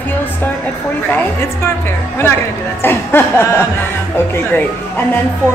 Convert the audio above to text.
Heels start at 45? Right. It's for a pair. We're not going to do that. No. Okay, great. And then for